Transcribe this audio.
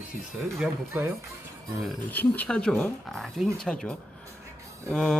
수 있어요. 이거 한번 볼까요? 힘차죠. 아주 힘차죠.